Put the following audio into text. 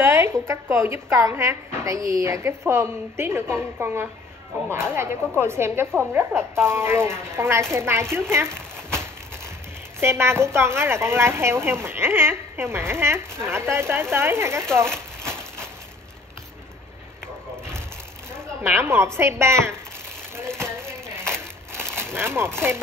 Tế của các cô giúp con ha. Tại vì cái form tí nữa con mở ra cho các cô xem, cái form rất là to luôn. Con lai C3 trước ha. C3 của con á là con lai theo mã ha, theo mã ha, mã tới tới tới ha các cô. Mã 1 C3. Mã 1 C3.